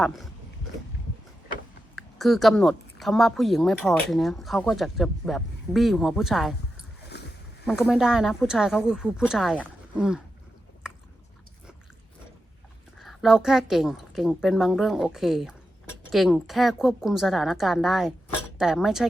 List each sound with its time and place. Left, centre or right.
0.0 s speech: centre
2.0 s speech: centre
7.1 s wild animals: left
7.6 s speech: centre
13.0 s speech: centre